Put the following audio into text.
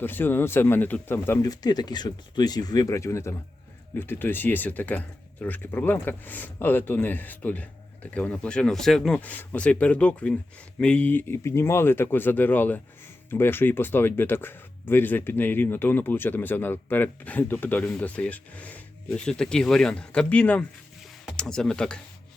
Торсіона, ну це в мене тут там люфти такі, що тобто їх вибрати, вони там люфти, тобто є така трошки проблемка, але то не столь таке воно плачевно. Все одно оцей передок, ми її і піднімали, так ось задирали, бо якщо її поставити би так, вирізати під неї рівно, то воно получатиметься, вона перед до педалі не достаєш. Тобто ось такий варіант. Кабіна. Це ми так.